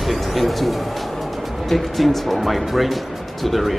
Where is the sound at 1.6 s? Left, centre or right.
Centre.